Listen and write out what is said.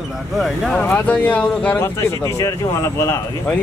भएको होइन। आज यहाँ आउनु कारण चाहिँ के त? सिद्धिसकेर चाहिँ उहाँलाई बोला हो कि।